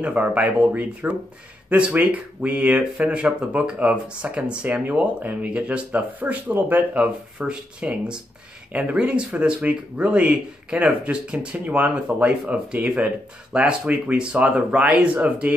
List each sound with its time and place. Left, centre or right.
0.0 s speech: centre